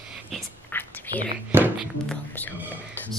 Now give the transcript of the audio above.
Is activator and foam soap.